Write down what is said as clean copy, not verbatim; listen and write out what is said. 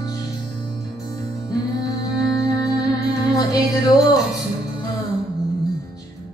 Ain't it all too much?